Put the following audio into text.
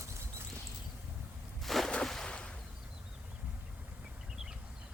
(no speech)